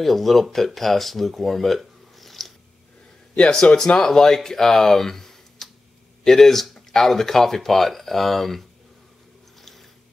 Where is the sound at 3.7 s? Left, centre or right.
Left.